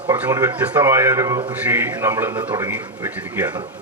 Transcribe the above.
കുറച്ചും കൂടി വ്യത്യസ്തമായ ഒരു കൃഷി നമ്മളിന്ന് തുടങ്ങി വെച്ചിരിക്കുകയാണ്.